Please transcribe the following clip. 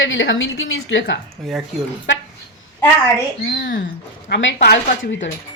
লেখা milky mist লেখা। ওই একই হলো। আরে। আমের পাল্প আছে ভিতরে।